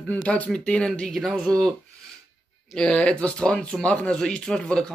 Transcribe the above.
Teils mit denen, die genauso etwas trauen zu machen. Also ich zum Beispiel vor der